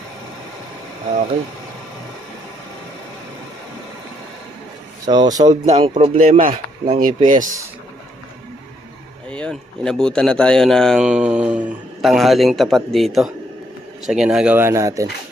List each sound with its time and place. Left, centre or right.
5.0 s speech: centre
5.5 s speech: right
9.3 s speech: centre